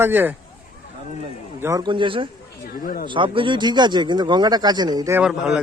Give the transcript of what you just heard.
লাগছে জহরকুঞ্জ এসে? সব কিছুই ঠিক আছে, কিন্তু গঙ্গাটা কাছে নেই, এটাই আবার ভালো লাগে।